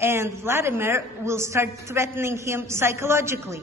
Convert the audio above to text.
And Vladimir will start threatening him psychologically.